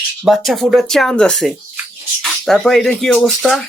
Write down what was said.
বাচ্চা ফুটার চান্স আছে। তারপর এটা কি অবস্থা?